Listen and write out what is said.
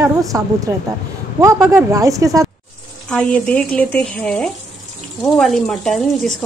और वो साबुत रहता है। वो आप अगर राइस के साथ, आइए देख लेते हैं वो वाली मटन जिसको।